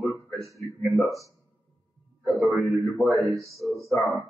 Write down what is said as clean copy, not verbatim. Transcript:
Только в качестве рекомендаций, которые любая из стран.